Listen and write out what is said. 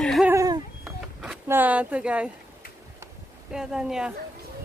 Nah, tuh guys. Kelihatannya.